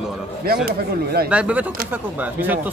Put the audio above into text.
Allora. Beviamo un caffè con lui, dai. Dai, bevete un caffè con me. Mi sento.